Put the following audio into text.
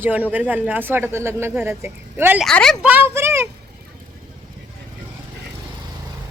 जेवण वगैरे झालं, असं वाटत लग्न घरच आहे. अरे बापरे.